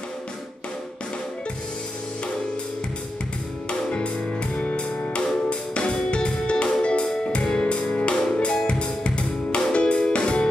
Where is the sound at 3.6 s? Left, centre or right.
Left.